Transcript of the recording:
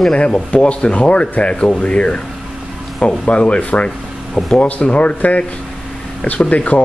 I'm gonna have a Boston heart attack over here. Oh, by the way, Frank, a Boston heart attack? That's what they call.